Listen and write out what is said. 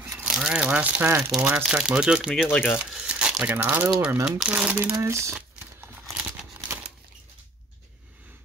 All right, last pack. Well, last pack mojo. Can we get like an auto or a mem card? Would be nice.